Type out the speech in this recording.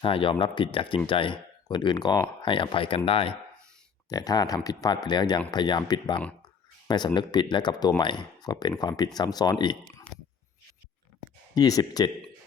ถ้ายอมรับผิดอย่างจริงใจ คนอื่นก็ให้อภัยกันได้ แต่ถ้าทำผิดพลาดไปแล้วยังพยายามปิดบัง ไม่สำนึกผิดและกลับตัวใหม่ ก็เป็นความผิดซ้ำซ้อนอีก 27